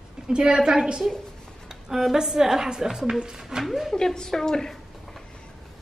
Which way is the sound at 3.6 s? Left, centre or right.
Centre.